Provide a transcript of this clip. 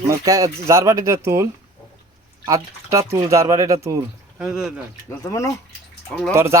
Jar বাটিটা তুল, আটটা তুল, জার বাটিটা তুল। তোর।